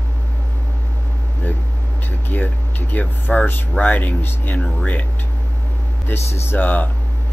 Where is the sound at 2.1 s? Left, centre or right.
Left.